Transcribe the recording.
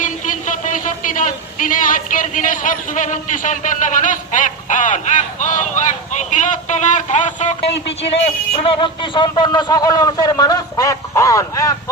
365 দিনে আজকের দিনে সব শুভবুদ্ধি সম্পন্ন মানুষ এক হন। তিলোত্তমার ধর্ষক এই মিছিলে শুভবুদ্ধি সম্পন্ন সকল অংশের মানুষ এক হন।